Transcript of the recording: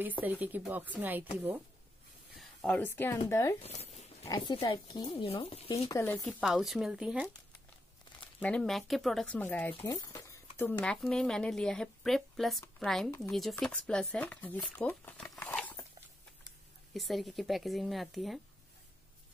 इस तरीके की बॉक्स में आई थी वो, और उसके अंदर ऐसी टाइप की pink colour की पाउच मिलती है। मैंने मैक के प्रोडक्ट्स मंगाए थे, तो मैक में मैंने लिया है prep plus prime, ये जो फिक्स प्लस है जिसको इस तरीके की पैकेजिंग में आती है।